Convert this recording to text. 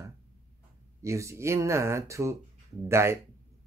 Use inner to die.